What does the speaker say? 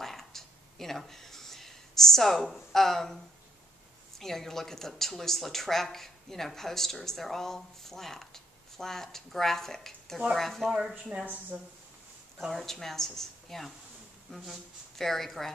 Flat, you know. So, you know, you look at the Toulouse-Lautrec, you know, posters, they're all flat, flat, graphic. They're graphic. Large masses of color. Large masses, yeah. Mm-hmm. Very graphic.